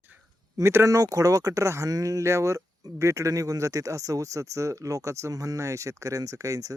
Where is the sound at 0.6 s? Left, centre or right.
Right.